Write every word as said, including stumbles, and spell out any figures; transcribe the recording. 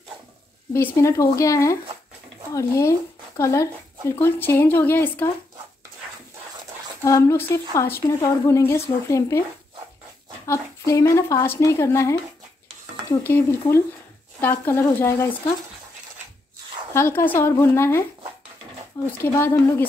बीस मिनट हो गया है और ये कलर बिल्कुल चेंज हो गया इसका। अब हम लोग सिर्फ पाँच मिनट और भुनेंगे स्लो फ्लेम पे। अब फ्लेम है ना फास्ट नहीं करना है क्योंकि बिल्कुल डार्क कलर हो जाएगा इसका। हल्का सा और भुनना है और उसके बाद हम लोग इस।